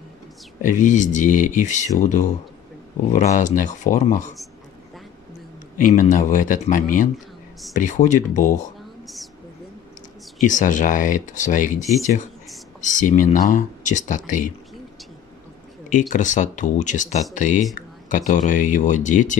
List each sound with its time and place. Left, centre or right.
0.6 s speech: left
5.8 s speech: left
9.0 s a sound: centre
10.4 s speech: left
12.8 s speech: left
15.9 s speech: left